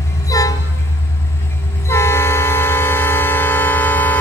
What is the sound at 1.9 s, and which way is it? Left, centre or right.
Train, centre.